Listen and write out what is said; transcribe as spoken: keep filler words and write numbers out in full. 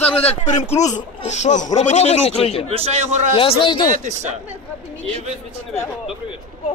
Зараз як перемкну з Що, попробуйте громадянина України. Ви ще його раз Я знайду. торкнетеся, і ви звідси не вийдете. Добрий вечір.